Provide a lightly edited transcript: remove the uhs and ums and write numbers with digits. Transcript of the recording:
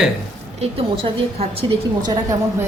এই তো মোচা দিয়ে খাচ্ছি, দেখি মোচাটা কেমন হয়েছে।